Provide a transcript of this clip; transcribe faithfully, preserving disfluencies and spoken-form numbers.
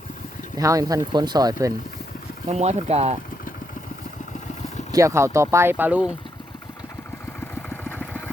แต่เฮายังบ่ทันค้นซอยเพิ่น น้องมวยเพิ่นก็ เกี่ยวข้าวต่อไปปลาลุง